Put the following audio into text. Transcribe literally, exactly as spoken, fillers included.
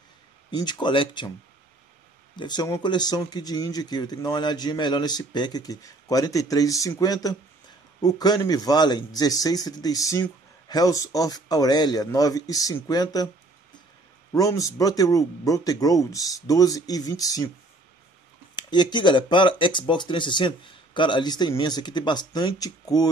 Indie Collection. Deve ser uma coleção aqui de indie aqui. Vou ter que dar uma olhadinha melhor nesse pack aqui. quarenta e três e cinquenta. O Uncanny Valley, dezesseis e setenta e cinco. Hells of Aurelia, nove e cinquenta. Rome's Battlegrounds, doze e vinte e cinco. E aqui, galera, para Xbox trezentos e sessenta, cara, a lista é imensa aqui, tem bastante coisa.